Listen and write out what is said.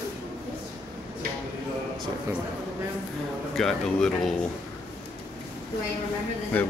So, got a little, they have